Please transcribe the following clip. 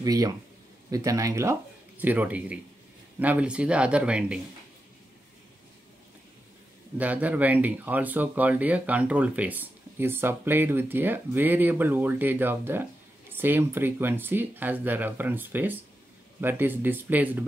Vm with an angle of 0 degree. Now we will see the other winding. The other winding, also called a control phase, is supplied with a variable voltage of the same frequency as the reference phase, but is displaced.